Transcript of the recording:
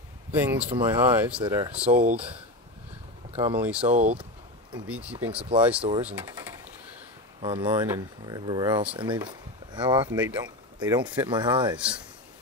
Things for my hives that are sold, commonly sold in beekeeping supply stores and online and everywhere else, and how often they don't fit my hives.